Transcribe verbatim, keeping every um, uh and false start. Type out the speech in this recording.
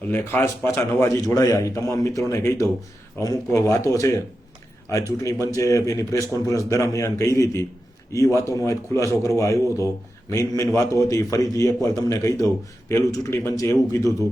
એટલે ખાસ પાછા નવા જે જોડાયા એ તમામ મિત્રોને કહી દઉં, અમુક વાતો છે આ ચૂંટણી પંચે એની પ્રેસ કોન્ફરન્સ દરમિયાન કરી હતી, એ વાતોનો આજ ખુલાસો કરવા આવ્યો હતો. મેઇન મેઇન વાતો હતી, ફરીથી એકવાર તમને કહી દઉં. પેલું ચૂંટણી પંચે એવું કીધું હતું.